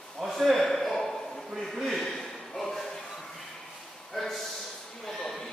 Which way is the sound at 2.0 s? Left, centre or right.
Centre.